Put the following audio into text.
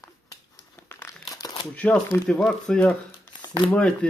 Участвуйте в акціях, снимайте.